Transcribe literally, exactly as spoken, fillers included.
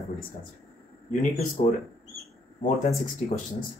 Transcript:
We discussed. You need to score more than sixty questions.